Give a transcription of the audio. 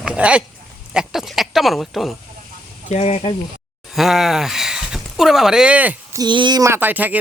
এই একটা একটা মারো, একটা মারো। হ্যাঁ, ওরে বাবা রে, কি মাথায় ঠেকে।